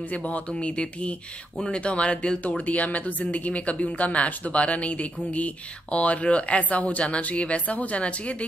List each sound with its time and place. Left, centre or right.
0.1 s speech: left